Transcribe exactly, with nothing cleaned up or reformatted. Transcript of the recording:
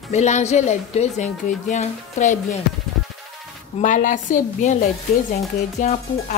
Mélangez les deux ingrédients très bien. Malaxez bien les deux ingrédients pour.